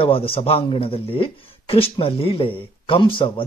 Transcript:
ವಾದ ಸಭಾಂಗಣದಲ್ಲಿ ಕೃಷ್ಣ ಲೀಲೆ, ಕಂಸ.